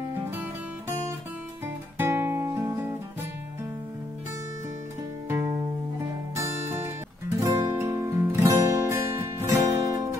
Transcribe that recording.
(no speech)